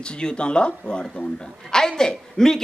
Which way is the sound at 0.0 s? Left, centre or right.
Centre.